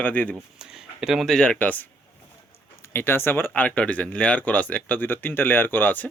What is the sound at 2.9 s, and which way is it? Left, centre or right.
Speech, left.